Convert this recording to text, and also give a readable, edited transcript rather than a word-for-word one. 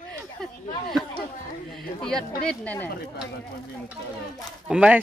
Yuan brin anai nè. Mơi.